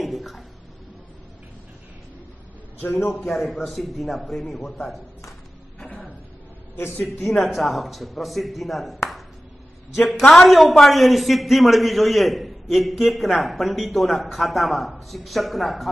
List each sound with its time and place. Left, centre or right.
0.0 s a sound: centre
2.8 s a man's voice: left
3.2 s a man's voice: centre
6.8 s speech: left
7.3 s a man's voice: centre
9.9 s a man's voice: centre